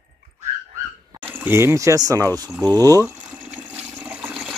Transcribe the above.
ఏం చేస్తున్నావు సుబ్బు?